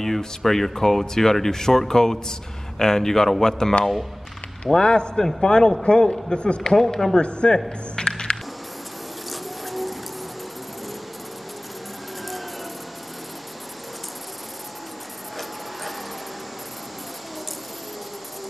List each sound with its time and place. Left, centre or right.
0.4 s speech: centre
4.7 s a man's voice: left
5.1 s a man's voice: centre
6.7 s speech: centre
7.2 s speech: left
7.9 s a sound: left
9.3 s a sound: centre